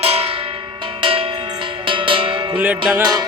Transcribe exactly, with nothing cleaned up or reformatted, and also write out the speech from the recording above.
Kulirdanga.